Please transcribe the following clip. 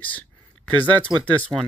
Because that's what this one